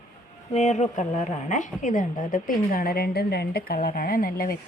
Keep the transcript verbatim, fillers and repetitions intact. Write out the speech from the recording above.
വേറൊരു കളറാണ്. ഇതുണ്ടോ, ഇത് പിങ്കാണ്. രണ്ടും രണ്ട് കളറാണ്. നല്ല.